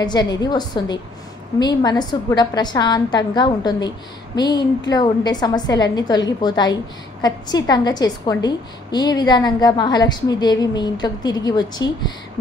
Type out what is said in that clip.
Energy అనేది వస్తుంది. మీ మనసు కూడా ప్రశాంతంగా ఉంటుంది. మీ ఇంట్లో ఉండే సమస్యలన్నీ తొలగిపోతాయి. ఖచ్చితంగా చేసుకోండి. ఈ విధానంగా మహాలక్ష్మీదేవి మీ ఇంట్లోకి తిరిగి వచ్చి.